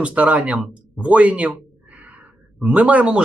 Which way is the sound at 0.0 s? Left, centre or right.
Right.